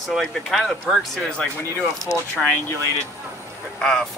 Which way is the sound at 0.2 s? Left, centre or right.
Centre.